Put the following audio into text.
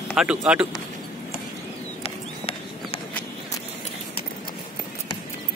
అటు అటు.